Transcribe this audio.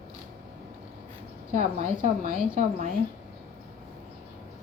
ชอบไหมชอบไหมชอบไหม